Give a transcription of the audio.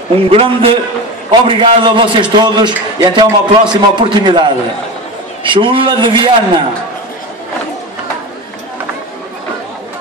Um grande obrigado a vocês todos e até uma próxima oportunidade. Chula de Viana.